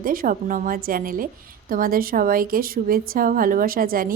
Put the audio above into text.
স্বপ্নমা চ্যানেলে তোমাদের সবাইকে শুভেচ্ছা ও ভালোবাসা জানিয়ে।